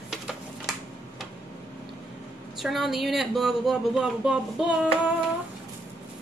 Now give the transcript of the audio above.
Turn on the unit, blah, blah, blah, blah, blah, blah, blah, blah, blah.